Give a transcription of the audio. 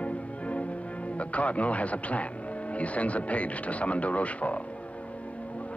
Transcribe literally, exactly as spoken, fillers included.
The Cardinal has a plan. He sends a page to summon de Rochefort.